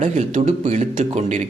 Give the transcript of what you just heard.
படகில் துடுப்பு இழுத்துக் கொண்டிருக்கிறார்.